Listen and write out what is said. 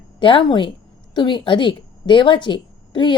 त्यामुळे तुम्ही अधिक देवाचे प्रिय.